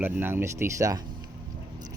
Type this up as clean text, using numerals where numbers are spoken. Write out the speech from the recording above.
Tulad ng mestiza.